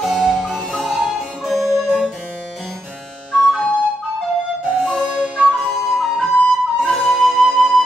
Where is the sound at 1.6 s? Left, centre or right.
Right.